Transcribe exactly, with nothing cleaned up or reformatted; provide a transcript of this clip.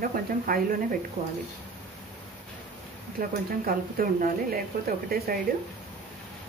కొంచెం హైలోనే పెట్టుకోవాలి. ఇట్లా కొంచెం కలుపుతూ ఉండాలి, లేకపోతే ఒకటే సైడు.